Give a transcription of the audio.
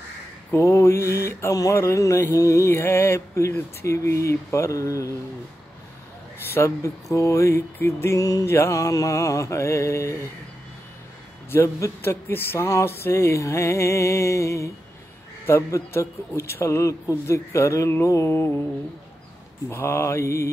कोई अमर नहीं है पृथ्वी पर, सबको एक दिन जाना है। जब तक सांसें हैं तब तक उछल कूद कर लो भाई।